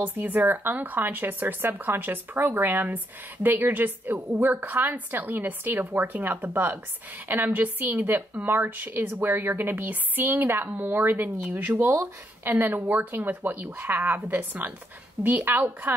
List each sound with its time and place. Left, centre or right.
0.0 s a woman's voice: right